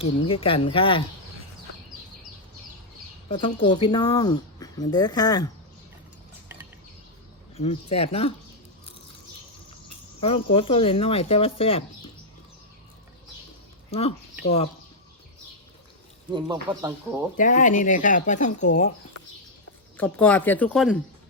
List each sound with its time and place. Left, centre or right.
0.0 s speech: centre
3.2 s speech: centre
7.5 s speech: centre
10.2 s speech: centre
16.3 s speech: centre
17.3 s speech: left
20.0 s speech: centre